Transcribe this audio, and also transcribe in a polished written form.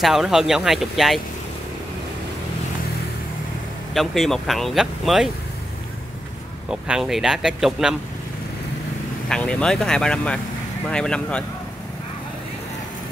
Sao nó hơn nhau 20 chai, trong khi một thằng rất mới, một thằng thì đã cả chục năm, thằng thì mới có 2-3 năm mà, mới 2-3 năm thôi.